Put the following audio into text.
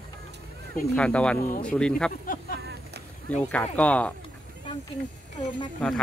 ทุ่งทานตะวันสุรินทร์ครับ มีโอกาสก็ มา